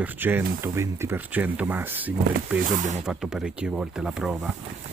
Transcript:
20% massimo del peso, abbiamo fatto parecchie volte la prova.